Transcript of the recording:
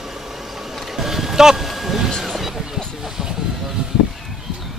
Top.